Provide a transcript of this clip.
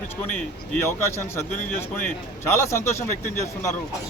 ఈ అవకాశాన్ని సద్వినియోగం చేసుకుని చాలా సంతోషం వ్యక్తం చేస్తున్నారు.